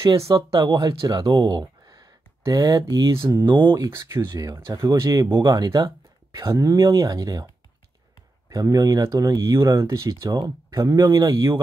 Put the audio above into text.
취해 썼다고 할지라도 that is no excuse예요. 자, 그것이 뭐가 아니다? 변명이 아니래요. 변명이나 또는 이유라는 뜻이 있죠. 변명이나 이유가.